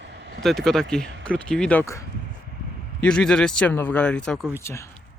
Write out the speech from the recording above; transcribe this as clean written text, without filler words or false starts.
Tutaj tylko taki krótki widok. Już widzę, że jest ciemno w galerii całkowicie.